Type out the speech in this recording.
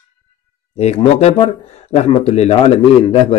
एक मौके पर रहमतुल आलमीन रहबर।